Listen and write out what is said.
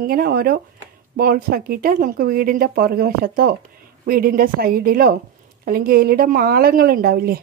ഇങ്ങനെ ഓരോ ബോൾസ് ആക്കിയിട്ട് നമുക്ക് വീടിന്റെ പുറകുവശത്തോ വീടിന്റെ സൈഡിലോ അല്ലെങ്കിൽ എലിയുടെ മാളങ്ങളുണ്ടാവില്ലേ,